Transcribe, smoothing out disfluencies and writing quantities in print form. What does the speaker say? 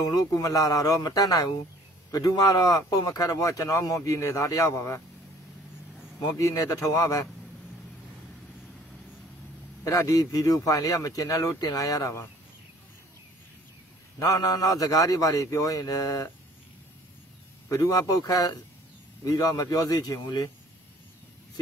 လို့ကိုမလာတာတော့မတတ်နိုင်ဘူး။ဘယ်သူမှတော့ပုံမခတ်တော့ကျွန်တော်မွန်ပြည်နယ်သားတယောက်ပါပဲ။မွန်ပြည်နယ်တထုံကပဲ။အဲ့ဒါဒီဗီဒီယိုဖိုင်လေးကမကျင်တဲ့လို့တင်လိုက်ရတာပါ။နောက်နောက်နောက်စကားတွေဘာတွေပြောရင်လည်းဘယ်သူမှပုတ်ခတ်ပြီးတော့မပြောစေချင်ဘူးလေ။